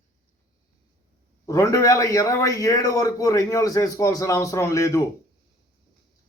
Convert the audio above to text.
2027 వరకు రెన్యువల్ చేసుకోవాల్సిన అవసరం లేదు.